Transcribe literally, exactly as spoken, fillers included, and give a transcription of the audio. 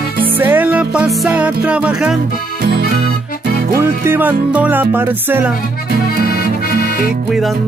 Se la pasa trabajando, cultivando la parcela y cuidando.